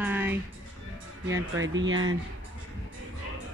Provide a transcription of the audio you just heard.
Yan, pwede yan.